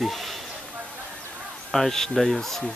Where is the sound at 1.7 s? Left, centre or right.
Centre.